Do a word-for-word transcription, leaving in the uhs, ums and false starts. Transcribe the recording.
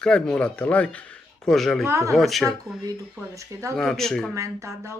Morate like, ko želi, ko Hvala na hoće. svakom vidu podrške, da li to bio Znači, komentar, da li